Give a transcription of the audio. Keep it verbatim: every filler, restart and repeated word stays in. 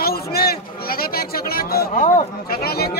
उसमें लगातार छकड़ा को छकड़ा लेके।